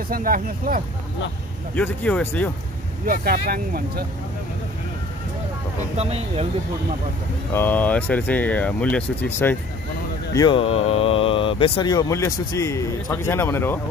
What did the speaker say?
राख्नुहोस् ल। यो चाहिँ के हो यस्तो? यो काप्राङ भन्छ, एकदमै हेल्दी फुडमा पर्छ। यसरी चाहिँ मूल्य सूची सहित यो बेसर यो मूल्य सूची छ कि छैन भनेर हो।